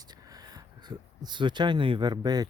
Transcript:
Звичайної верби.